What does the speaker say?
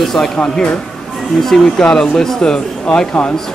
This icon here, you see we've got a list of icons.